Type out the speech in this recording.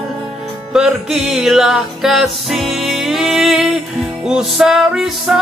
Pergilah kasih, usah risau.